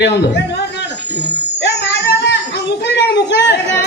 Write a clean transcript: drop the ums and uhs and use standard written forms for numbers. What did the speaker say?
ಒಂದು. ಏ ಮಾರ್ಯಾಲ, ಆ ಮುಕುಳಿ ನೋಡು, ಮುಕುಳಿ.